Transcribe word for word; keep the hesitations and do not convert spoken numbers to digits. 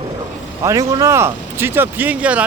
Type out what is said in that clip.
아니구나. 진짜 비행기가.